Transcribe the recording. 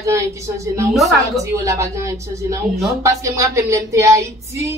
Gen anyen ki chanje nan ou, sa w ap di yo la pa gen anyen ki chanje nan ou. Non. Paske m raple m lè m te Ayiti.